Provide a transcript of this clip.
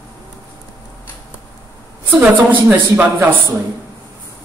这个中心的细胞就叫髓。